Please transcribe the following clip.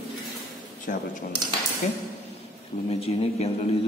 4 ચૌદ. ઓકે, તો મેં જેને કેન્દ્ર લીધું.